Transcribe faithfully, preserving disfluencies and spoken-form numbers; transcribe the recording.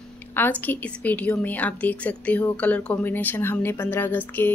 आज की इस वीडियो में आप देख सकते हो कलर कॉम्बिनेशन हमने पंद्रह अगस्त के।